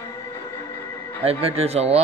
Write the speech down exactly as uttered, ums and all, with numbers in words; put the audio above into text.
I bet there's a lot.